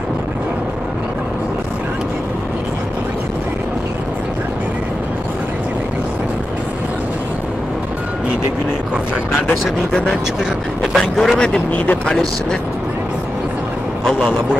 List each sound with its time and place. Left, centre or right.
11.3 s speech: centre